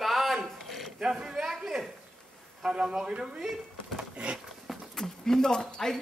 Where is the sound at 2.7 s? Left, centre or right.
Centre.